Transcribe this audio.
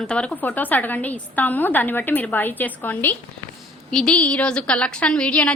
అంతవరకు ఫొటోస్ అడగండి, ఇస్తాము. దాన్ని బట్టి మీరు బై చేసుకోండి. ఇది ఈరోజు కలెక్షన్. వీడియో.